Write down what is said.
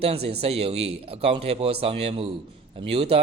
သန့်စင်စက်ရုံ၏ အကောင်အထည်ဖော်ဆောင်ရွက်မှု၊ အမျိုးသား